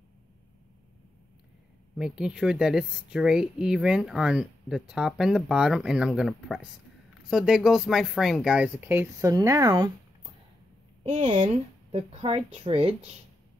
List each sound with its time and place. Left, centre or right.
2.0 s speech: centre
11.1 s speech: right